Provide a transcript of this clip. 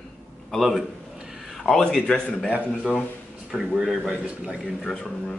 I love it. I always get dressed in the bathrooms though. It's pretty weird. Everybody just be like getting dressed running around.